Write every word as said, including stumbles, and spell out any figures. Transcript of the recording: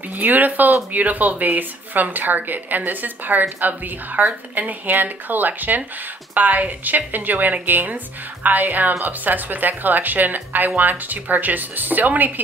Beautiful, beautiful vase from Target. And this is part of the Hearth and Hand collection by Chip and Joanna Gaines. I am obsessed with that collection. I want to purchase so many pieces.